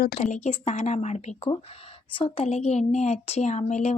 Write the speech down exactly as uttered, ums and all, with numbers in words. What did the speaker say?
ತಲೆಗೆ ಸ್ನಾನ ಮಾಡಬೇಕು. ಸೊ ತಲೆಗೆ ಎಣ್ಣೆ ಹಚ್ಚಿ ಆಮೇಲೆ.